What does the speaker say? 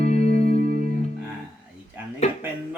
อีกอันนี้ก็เป็น